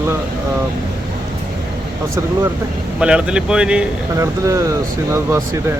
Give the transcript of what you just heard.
അവസരങ്ങൾ വരട്ടെ. മലയാളത്തിലിപ്പോൾ ഇനി മലയാളത്തിൽ ശ്രീനാഥ് ഭാസിയുടെ.